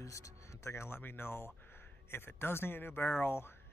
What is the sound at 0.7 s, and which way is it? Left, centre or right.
Speech, left.